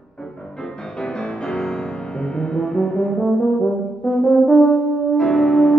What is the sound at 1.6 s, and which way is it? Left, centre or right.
Brass instrument, centre.